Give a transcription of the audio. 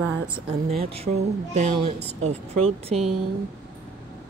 Provides a natural balance of protein.